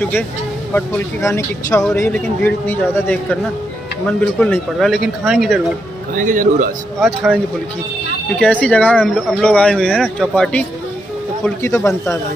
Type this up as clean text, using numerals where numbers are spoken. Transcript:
चुके, बट फुल्की खाने की इच्छा हो रही है, लेकिन भीड़ इतनी ज़्यादा देख कर ना मन बिल्कुल नहीं पड़ रहा, लेकिन खाएंगे ज़रूर। खाएंगे ज़रूर आज। आज खाएंगे फुल्की, क्योंकि ऐसी जगह हम लोग आए हुए हैं ना चौपाटी, तो फुल्की तो बनता है भाई।